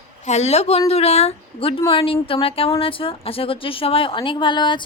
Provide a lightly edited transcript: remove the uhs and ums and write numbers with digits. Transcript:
Hello বন্ধুরা, good morning. তোমরা কেমন আছো? আশা করছি সবাই অনেক ভালো আছো।